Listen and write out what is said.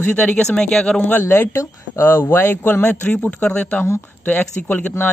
उसी तरीके से मैं क्या करूंगा, late y equal मैं 3 पुट कर देता हूं, तो x equal कितना आ